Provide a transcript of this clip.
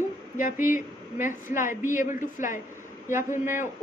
या फिर मैं fly, be able to fly, या फिर मैं।